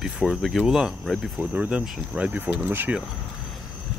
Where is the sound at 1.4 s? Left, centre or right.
Centre.